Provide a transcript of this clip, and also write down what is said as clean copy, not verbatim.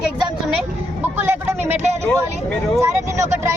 Exams ఉన్నాయి, బుక్కులు లేకుండా మేము ఎట్లా చదువుకోవాలి? సరే, నిన్న ఒక